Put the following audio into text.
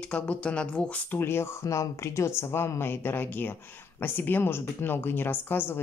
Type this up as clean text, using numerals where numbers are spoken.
Как будто на двух стульях нам придется вам, мои дорогие. О себе, может быть, много не рассказывать.